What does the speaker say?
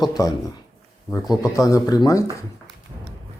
Клопотання. Ви клопотання приймаєте?